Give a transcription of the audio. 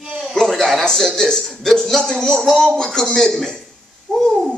Glory to God. And I said this, there's nothing wrong with commitment. Woo.